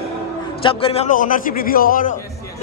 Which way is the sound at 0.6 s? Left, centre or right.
Centre.